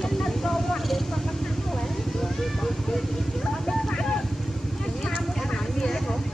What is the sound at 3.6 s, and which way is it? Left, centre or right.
Vehicle, left.